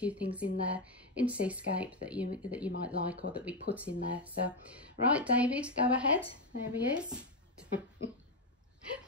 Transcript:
Few things in there in Seascape that you might like, or that we put in there. So, right, David, go ahead. There he is.